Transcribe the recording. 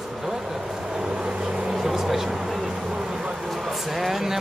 Давайте забезпечимо. Це не